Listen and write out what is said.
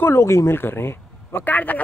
को लोग ईमेल कर रहे हैं।